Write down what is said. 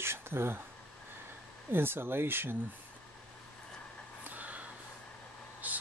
The insulation.